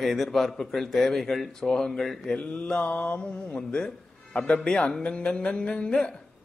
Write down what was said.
எதிர்பார்ப்புகள், தேவைகள், சோகங்கள் எல்லாமும் வந்து அப்படியே அங்கங்கங்கங்கங்க.